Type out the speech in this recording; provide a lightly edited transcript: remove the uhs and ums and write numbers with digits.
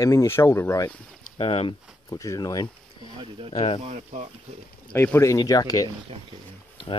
Them in your shoulder right, which is annoying. Well, I did. I took mine apart and put it. Oh, you put it in your jacket. Put it in the jacket, yeah.